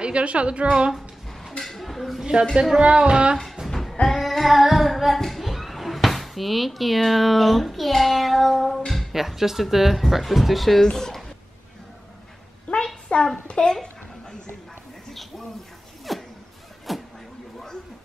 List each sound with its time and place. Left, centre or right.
0.0 s a woman's voice: right
1.6 s speech: centre
2.8 s a woman's voice: right
3.6 s music: centre
4.1 s child singing: centre
9.1 s speech: centre
10.8 s speech: centre
12.8 s a sound: centre
16.1 s a sound: centre
16.9 s vehicle: centre